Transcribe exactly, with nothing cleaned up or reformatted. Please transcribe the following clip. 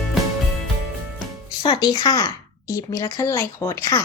สวัสดีค่ะ อีฟ Miracle Life Coach ค่ะ